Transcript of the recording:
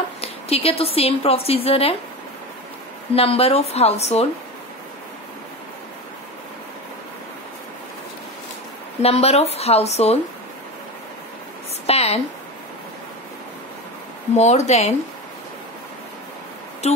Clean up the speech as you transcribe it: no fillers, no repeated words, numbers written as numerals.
ठीक है, तो सेम प्रोसीजर है, number of household spend more than 2।